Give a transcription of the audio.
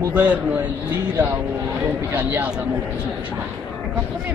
Moderno è lira o rompicagliata molto semplicemente. Ecco, come